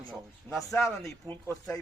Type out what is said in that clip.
Що населений пункт ось цей.